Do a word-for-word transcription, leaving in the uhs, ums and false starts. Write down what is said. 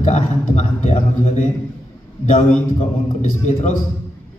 ከዓ ሓንቲ መዓልቲ እያ ከም ዝበለ ዳዊት ከምኡውን ቅዱስ ጴጥሮስ።